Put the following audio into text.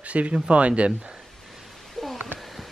See if you can find him. Yeah.